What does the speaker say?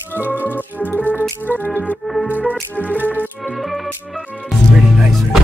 It's really nice, right?